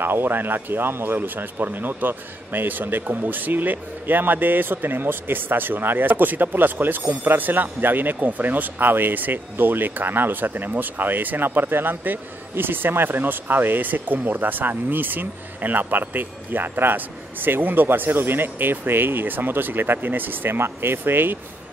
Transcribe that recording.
La hora en la que vamos, revoluciones por minuto, medición de combustible, y además de eso tenemos estacionaria. Otra cosita por las cuales comprársela, ya viene con frenos ABS doble canal, o sea, tenemos ABS en la parte de adelante y sistema de frenos ABS con mordaza Nissin en la parte de atrás. Segundo, parceros, viene FI. Esa motocicleta tiene sistema FI.